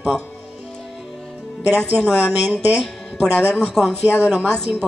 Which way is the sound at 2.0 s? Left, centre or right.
Centre.